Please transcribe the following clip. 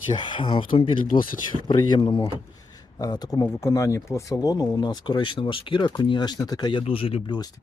Автомобіль досить в приємному такому виконанні по салону. У нас коричнева шкіра, коньячна така, я дуже люблю ось.